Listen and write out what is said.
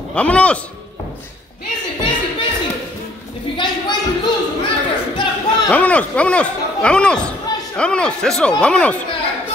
Vámonos. Busy, busy, busy. If you guys wait, you lose. Remember, you gotta punch. Vámonos, vámonos, vámonos. Vámonos, eso, vámonos.